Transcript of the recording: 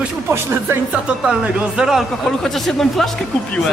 Upośledzeńca totalnego, zero alkoholu, chociaż jedną flaszkę kupiłem.